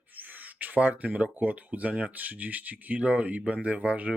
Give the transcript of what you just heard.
W czwartym roku odchudzania 30 kg i będę ważył.